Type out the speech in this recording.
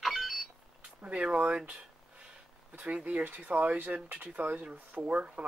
Maybe around between the years 2000 to 2004 when